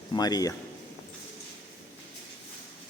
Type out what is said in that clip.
Марія.